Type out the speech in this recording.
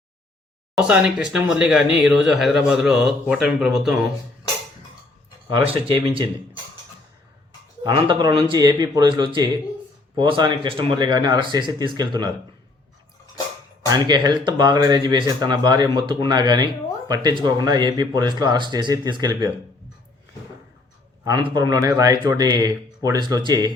పోసాని కృష్ణమురళి గారిని ఈరోజు హైదరాబాద్లో కూటమి ప్రభుత్వం అరెస్ట్ చేయించింది. అనంతపురం నుంచి ఏపీ పోలీసులు వచ్చి పోసాని కృష్ణమురళి గారిని అరెస్ట్ చేసి తీసుకెళ్తున్నారు. ఆయనకి హెల్త్ బాగలేదని చెప్పేసి తన భార్య మొత్తుకున్నా కానీ పట్టించుకోకుండా ఏపీ పోలీసులు అరెస్ట్ చేసి తీసుకెళ్ళిపోయారు. అనంతపురంలోని రాయచోటి పోలీసులు వచ్చి.